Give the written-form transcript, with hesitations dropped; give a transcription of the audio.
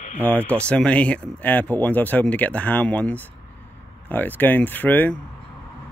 Oh, I've got so many airport ones. I was hoping to get the ham ones. Oh, it's going through.